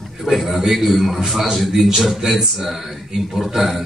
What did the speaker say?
Beh, la vedo in una fase di incertezza importante.